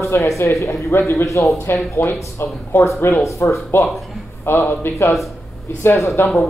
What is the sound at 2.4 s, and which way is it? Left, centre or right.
Speech, left.